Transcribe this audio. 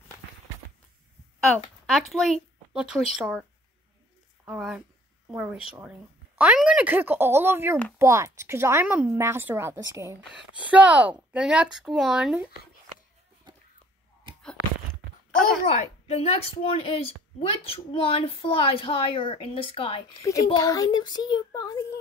Oh, actually, let's restart. Alright, we're restarting. I'm gonna kick all of your butts, because I'm a master at this game. So, the next one. Alright, the next one is, which one flies higher in the sky? We can kind of see your body.